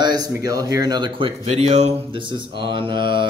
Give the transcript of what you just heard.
Guys, Miguel here, another quick video. This is on